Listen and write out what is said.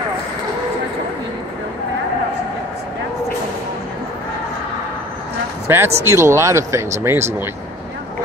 Bats eat a lot of things, amazingly.